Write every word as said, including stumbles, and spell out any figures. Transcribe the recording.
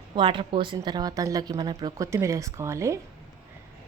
Water పోసిన తర్వాత అందులోకి మనం ఇప్పుడు కొత్తిమీర వేసుకోవాలి.